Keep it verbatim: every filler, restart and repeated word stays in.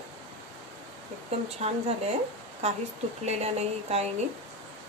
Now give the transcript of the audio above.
एकदम छान झाले आहे, काहीच तुटलेल्या नाही, काही नाही.